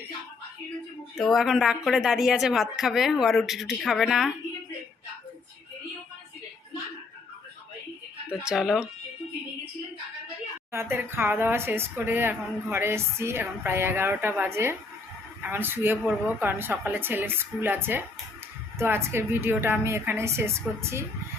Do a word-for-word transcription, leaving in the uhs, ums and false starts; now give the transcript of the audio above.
তো ও এখন রাগ করে দাঁড়িয়ে আছে, ভাত খাবে, ও আর রুটি টুটি খাবে না। তো চলো, রাতের খাওয়া দাওয়া শেষ করে এখন ঘরে এসেছি। এখন প্রায় এগারোটা বাজে। এখন শুয়ে পড়বো, কারণ সকালে ছেলের স্কুল আছে। তো আজকের ভিডিওটা আমি এখানেই শেষ করছি।